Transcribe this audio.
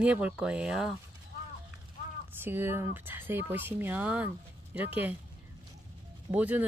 볼 거예요. 지금 자세히 보시면 이렇게 모주는.